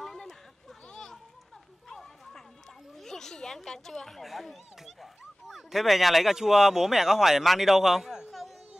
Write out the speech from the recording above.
Khi ăn cà chua. Thế về nhà lấy cà chua bố mẹ có hỏi mang đi đâu không?